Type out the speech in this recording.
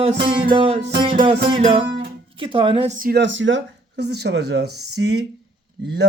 Si, la, si, la, si, la. İki tane si, la, si, la hızlı çalacağız. Si, la.